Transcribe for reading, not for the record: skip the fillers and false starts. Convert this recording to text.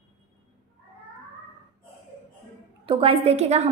तो गाइस देखिएगा।